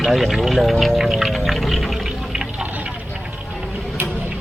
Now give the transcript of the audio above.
แล้วอย่างนี้เลย